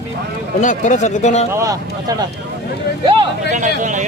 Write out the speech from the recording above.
అన్నా కొర సర్దుకోనా.